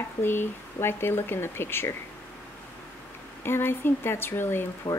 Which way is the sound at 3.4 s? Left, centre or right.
Left.